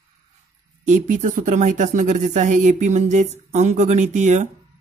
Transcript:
एपीचं सूत्र माहीत असणं गरजेचं आहे. एपी म्हणजेच अंकगणितीय.